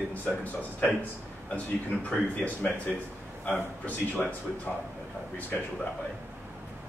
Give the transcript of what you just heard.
Given circumstances takes, and so you can improve the estimated procedure lengths with time and kind of reschedule that way.